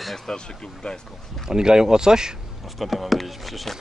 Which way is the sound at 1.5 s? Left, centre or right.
Right.